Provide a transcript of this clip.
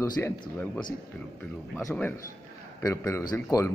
200, algo así, pero más o menos. Pero es el colmo.